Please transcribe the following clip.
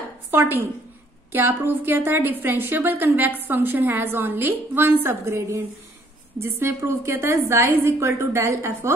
14 क्या प्रूव किया था? Differentiable convex function has only one subgradient, जिसमें प्रूव किया था xi is equal to del f।